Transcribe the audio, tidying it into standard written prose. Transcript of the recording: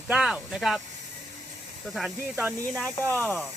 9 นะครับ สถานที่ตอนนี้นะก็